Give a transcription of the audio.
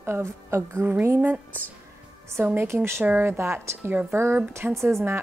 of agreement. So making sure that your verb tenses match.